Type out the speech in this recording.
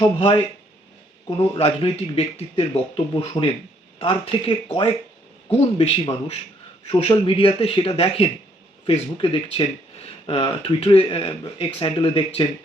সভায় কোনো রাজনৈতিক ব্যক্তিত্বের বক্তব্য শোনেন, তার থেকে কয়েক গুণ বেশি মানুষ সোশ্যাল মিডিয়াতে সেটা দেখেন, ফেসবুকে দেখছেন, টুইটারে এক্স হ্যান্ডেলে দেখছেন।